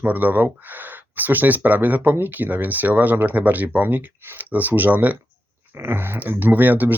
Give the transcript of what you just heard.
Mordował w słusznej sprawie, to pomniki. No więc ja uważam, że jak najbardziej pomnik zasłużony. Mówienie o tym, że